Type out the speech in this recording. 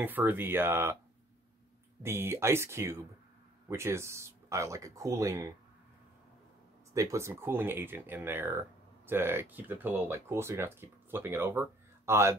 For the IceQube, which is like a cooling, they put some cooling agent in there to keep the pillow like cool, so you don't have to keep flipping it over.